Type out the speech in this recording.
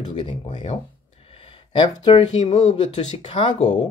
두게 된 거예요. After he moved to Chicago.